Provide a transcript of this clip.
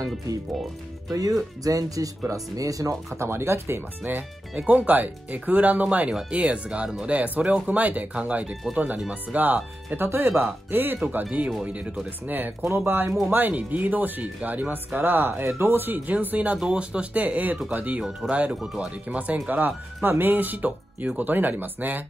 People という前置詞プラス名詞の塊が来ていますね。今回、空欄の前には is があるので、それを踏まえて考えていくことになりますが、例えば A とか D を入れるとですね、この場合も前に be 動詞がありますから、動詞、純粋な動詞として A とか D を捉えることはできませんから、まあ名詞ということになりますね。